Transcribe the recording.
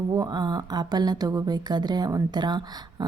ಆ್ಯಪಲ್ನ ತೊಗೋಬೇಕಾದ್ರೆ ಒಂಥರ.